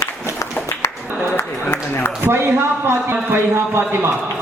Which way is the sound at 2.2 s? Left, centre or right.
Right.